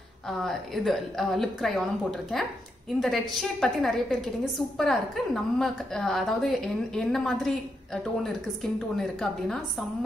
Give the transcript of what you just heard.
இது லிப் கிரையானும் போட்டிருக்கேன். இந்த ரெட் ஷேட் பத்தி நிறைய பேர் கேட்டீங்க, சூப்பரா இருக்கு. நம்ம அதாவது என்ன மாதிரி டோன் இருக்கு, ஸ்கின் டோன் இருக்கு அப்படின்னா செம்ம.